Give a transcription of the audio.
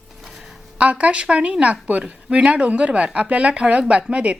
आकाशवाणी नागपूर, वीणा डोंगरवार आपल्याला ठळक बातम्या देत.